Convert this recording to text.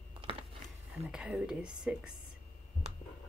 And the code is 6.